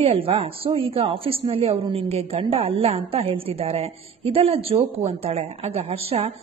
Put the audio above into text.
ಅಲ್ವಾ, ಸೊ ಈಗ ಆಫೀಸ್ನಲ್ಲಿ ಅವರು ನಿನ್ಗೆ ಗಂಡ ಅಲ್ಲ ಅಂತ ಹೇಳ್ತಿದ್ದಾರೆ, ಇದೆಲ್ಲ ಜೋಕು ಅಂತಾಳೆ. ಆಗ ಹರ್ಷ,